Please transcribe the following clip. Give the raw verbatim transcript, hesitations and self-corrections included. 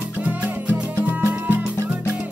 (no speech)